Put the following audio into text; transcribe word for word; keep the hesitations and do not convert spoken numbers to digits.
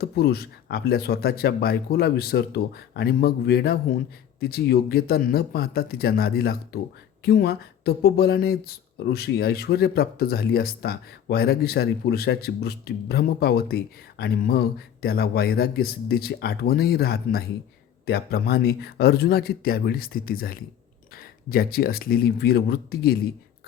पुरुष आपल्या स्वतःच्या बायकोला विसरतो आणि मग वेडा होऊन तिची योग्यता न पाहता तिच्या नादी लागतो, किंवा तपोबलानेच ऋषी ऐश्वर प्राप्त झाली असता वैराग्यशाली पुरुषाची दृष्टी भ्रम पावते आणि मग त्याला वैराग्य सिद्धीची आठवणही राहत नाही. त्याप्रमाणे अर्जुनाची त्यावेळी स्थिती झाली. ज्याची असलेली वीरवृत्ती गेली.